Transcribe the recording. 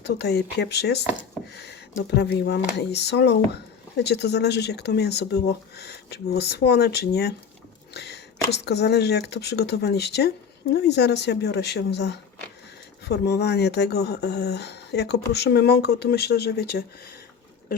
Tutaj pieprz jest. Doprawiłam i solą. Wiecie, to zależy, jak to mięso było, czy było słone, czy nie. Wszystko zależy, jak to przygotowaliście. No i zaraz ja biorę się za formowanie tego. Jak opruszymy mąką, to myślę, że wiecie,